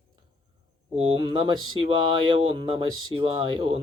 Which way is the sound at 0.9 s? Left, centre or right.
Right.